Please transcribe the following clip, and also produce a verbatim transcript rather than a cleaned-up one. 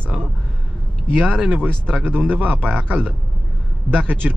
Ea are nevoie să tragă de undeva apa aia caldă. Dacă circulă